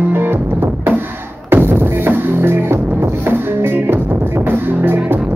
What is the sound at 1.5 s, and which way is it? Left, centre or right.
Music, right.